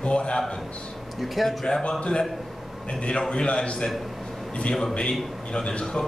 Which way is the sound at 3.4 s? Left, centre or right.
Left.